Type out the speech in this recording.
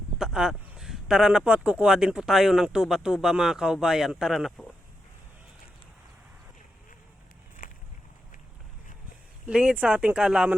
Tara na po at kukuha din po tayo ng tuba-tuba, mga kaubayan. Tara na po. Lingid sa ating kaalaman.